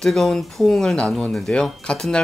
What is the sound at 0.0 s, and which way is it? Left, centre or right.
Speech, centre.